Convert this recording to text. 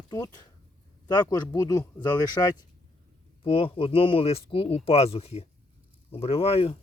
Тут також буду залишати по одному листку у пазухи. Обриваю.